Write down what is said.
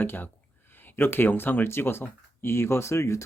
이야기하고 이렇게 영상을 찍어서 이것을 유튜브.